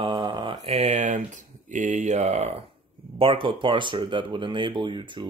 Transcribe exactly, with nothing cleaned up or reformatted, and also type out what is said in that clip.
Uh, and a uh, barcode parser that would enable you to